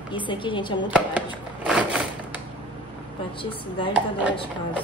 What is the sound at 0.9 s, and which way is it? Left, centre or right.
Chopping, centre.